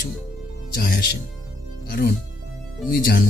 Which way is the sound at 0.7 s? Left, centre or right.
Left.